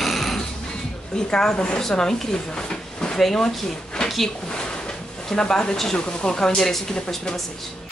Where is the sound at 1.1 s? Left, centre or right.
Centre.